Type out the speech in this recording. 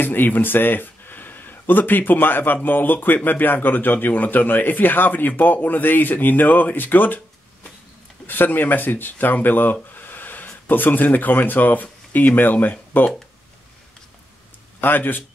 Isn't even safe. Other people might have had more luck with it. Maybe I've got a dodgy one, I don't know. If you have and you've bought one of these and you know it's good, send me a message down below. Put something in the comments or email me. But I just